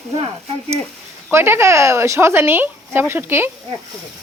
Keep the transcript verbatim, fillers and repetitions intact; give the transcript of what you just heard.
না, কালকে। কয় টাকা সজানি চাপা শুটকি? একশো টাকা।